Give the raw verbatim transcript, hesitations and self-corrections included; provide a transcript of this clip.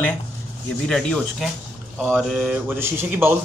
ये भी रेडी हो चुके हैं। और वो जो शीशे की बाउल।